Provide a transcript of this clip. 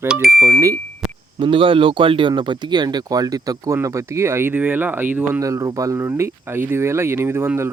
చేసుకోండి. ముందుగా లో క్వాలిటీ ఉన్న పత్తికి, అంటే క్వాలిటీ తక్కువ ఉన్న పత్తికి 5,500 రూపాయల నుండి 5,800.